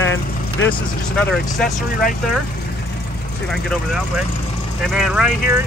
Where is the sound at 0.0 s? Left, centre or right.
Left.